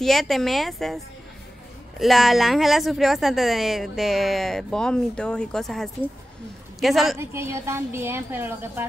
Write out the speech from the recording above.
7 meses. La Ángela sufrió bastante de vómitos y cosas así. Fíjate que yo también, pero lo que pasa